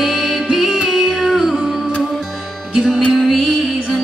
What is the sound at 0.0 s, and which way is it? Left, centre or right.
Music, centre.